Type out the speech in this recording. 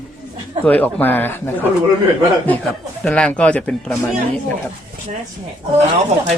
เกยออกมานะครับ นี่ครับ ด้านล่างก็จะเป็นประมาณนี้นะครับ เอาของใคร